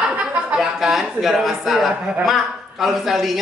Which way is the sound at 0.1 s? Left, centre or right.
Right.